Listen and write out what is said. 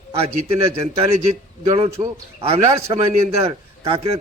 આ જીતને જનતાની જીત ગણું છું. આવનાર સમયની અંદર કાંકરેજ.